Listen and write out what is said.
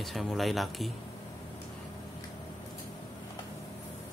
Saya mulai lagi.